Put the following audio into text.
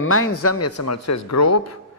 Gemeinsam, jetzt einmal zuerst grob.